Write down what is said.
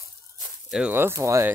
It looks like.